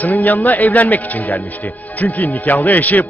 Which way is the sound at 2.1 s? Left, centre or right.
Left.